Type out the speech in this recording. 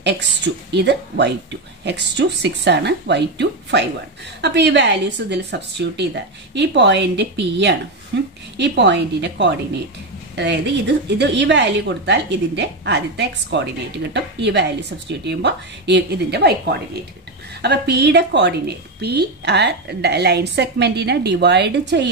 X2, ഇത് y2. X2 6 ആണ്, y2 5 ആണ്. അപ്പൊ ഈ വാല്യൂസ് ഇതിൽ സബ്സ്റ്റിറ്റ്യൂട്ട് ചെയ്താൽ ഈ പോയിന്റ് പി ആണ്. ഈ പോയിന്റിന്റെ കോർഡിനേറ്റ്, അതായത് ഇത് ഈ വാല്യൂ കൊടുത്താൽ ഇതിന്റെ ആദ്യത്തെ എക്സ് കോർഡിനേറ്റ് കിട്ടും. ഈ വാല്യൂ സബ്സ്റ്റിറ്റ്യൂട്ട് ചെയ്യുമ്പോൾ ഇതിന്റെ വൈ കോർഡിനേറ്റ് കിട്ടും. അപ്പൊ പിയുടെ കോർഡിനേറ്റ്, പി ആ ലൈൻ സെഗ്മെന്റിനെ ഡിവൈഡ്.